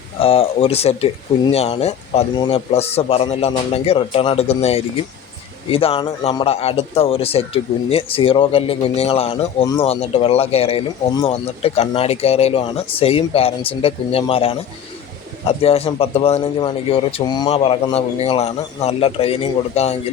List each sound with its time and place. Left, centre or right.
0.2 s speech: left